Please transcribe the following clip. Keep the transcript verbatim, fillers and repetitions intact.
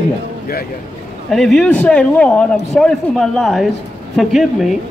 Yeah, yeah. And if you say, Lord, I'm sorry for my lies, forgive me.